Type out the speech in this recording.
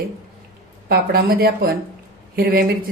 पापडामध्ये आपण हिरव्या मिरची.